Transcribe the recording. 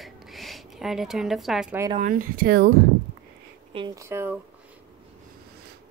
I had to turn the flashlight on too. And so.